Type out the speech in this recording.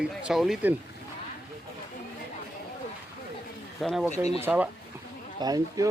Sa ulitin. Sana huwag kayong magsawa. Thank you.